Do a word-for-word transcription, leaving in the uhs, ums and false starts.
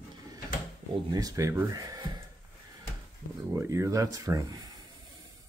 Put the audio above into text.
Old newspaper. Wonder what year that's from.